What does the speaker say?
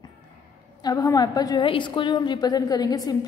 अब हमारे पास जो है इसको जो हम रिप्रेजेंट करेंगे सिंपली।